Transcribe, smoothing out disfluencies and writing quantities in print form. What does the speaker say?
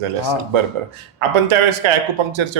झाले असेल. बरं बरं आपण त्यावेळेस काय ॲक्युपंक्चरचे?